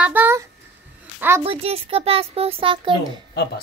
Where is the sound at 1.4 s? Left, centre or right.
Right.